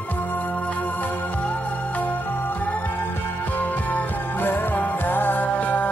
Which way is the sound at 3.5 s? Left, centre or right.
Left.